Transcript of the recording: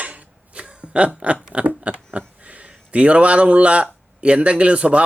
തീവ്രവാദമുള്ള എന്തെങ്കിലും സ്വഭാവം.